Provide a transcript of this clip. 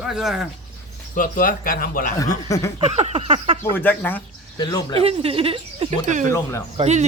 ตัวการทำบ่หลังเนาะ ปูจักหนัง เป็นลมแล้ว หมดเป็นลมแล้ว ข่อย